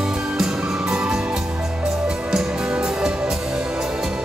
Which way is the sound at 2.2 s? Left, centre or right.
Centre.